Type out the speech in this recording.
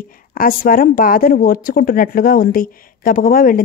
ఆ స్వరం బాధను ఓర్చుకుంటున్నట్లుగా ఉంది. గబగబా వెళ్ళింది.